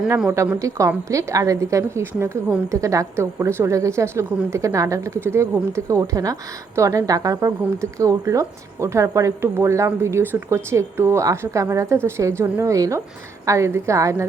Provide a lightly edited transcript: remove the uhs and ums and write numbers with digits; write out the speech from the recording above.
না মোটামুটি কমপ্লিট। আর এদিকে আমি কৃষ্ণকে ঘুম থেকে ডাকতে উপরে চলে গেছি। আসলে ঘুম থেকে না ডাকলে কিছুতেই ঘুম থেকে ওঠে না। তো অনেক ডাকার পর ঘুম থেকে উঠলো। ওঠার পর একটু বললাম ভিডিও শ্যুট করছি, একটু আসো ক্যামেরাতে, তো সেই জন্য এলো। আর এদিকে আয়না।